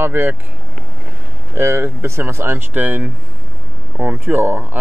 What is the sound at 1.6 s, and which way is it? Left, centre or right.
A man's voice, right.